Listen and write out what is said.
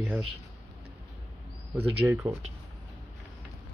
Here with a J code.